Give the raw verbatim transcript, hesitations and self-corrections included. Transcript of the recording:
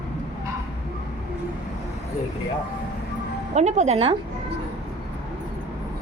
அது வைக்கிறியா? ஒன்று போதாண்ணா.